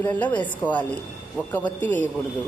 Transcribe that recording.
వేసుకోవాలి, ఒక్క ఒత్తి వేయకూడదు.